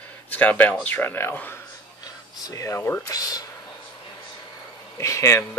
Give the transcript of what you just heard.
It's kind of balanced right now. Let's see how it works. And